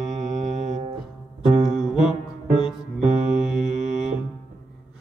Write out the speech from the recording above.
To walk with me.